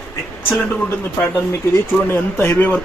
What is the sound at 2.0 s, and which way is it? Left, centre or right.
Speech, left.